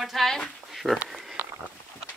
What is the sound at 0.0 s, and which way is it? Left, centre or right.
Speech, centre.